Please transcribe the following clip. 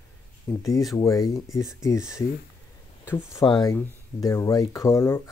In this way, it's easy to find the right color.